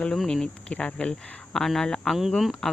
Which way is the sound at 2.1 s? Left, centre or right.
Centre.